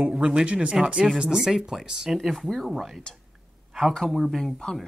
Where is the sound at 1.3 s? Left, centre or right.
Centre.